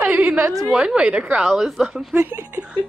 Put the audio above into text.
I mean, that's one way to crawl is something.